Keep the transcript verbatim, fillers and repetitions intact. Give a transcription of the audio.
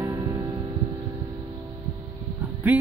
I'll be